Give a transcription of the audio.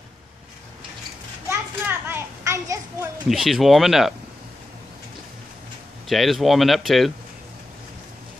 That's not my. I'm just warming up. She's warming up. Jada's warming up too.